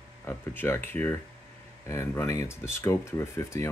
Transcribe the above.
Output jack here, and running into the scope through a 50